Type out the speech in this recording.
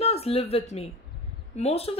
Live with me. Most of